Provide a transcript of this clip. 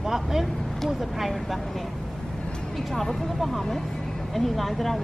Watling, who was a pirate buccaneer. He traveled to the Bahamas and he landed on